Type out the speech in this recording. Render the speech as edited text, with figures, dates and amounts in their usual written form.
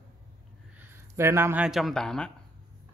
D5 208 ạ.